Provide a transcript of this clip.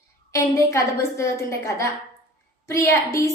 എന്റെ കഥാപുസ്തകത്തിന്റെ കഥ. പ്രിയ ഡി.